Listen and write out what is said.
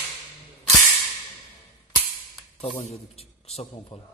Tabanca dipçik, kısa pompalı.